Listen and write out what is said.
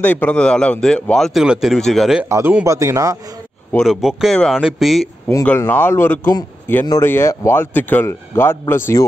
பிறந்ததால் வந்து வாழ்த்துக்களை தெரிவிச்சிருக்காரு. அதுவும் பார்த்தீங்கன்னா ஒரு பொக்கேவை அனுப்பி உங்கள் நால்வருக்கும் என்னுடைய வாழ்த்துக்கள், God bless you.